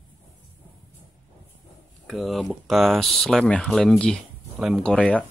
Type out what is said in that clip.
Ke bekas lem ya, lem G, lem Korea.